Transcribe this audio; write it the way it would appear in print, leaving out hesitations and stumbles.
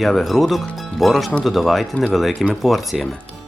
Появи грудок борошно додавайте невеликими порціями.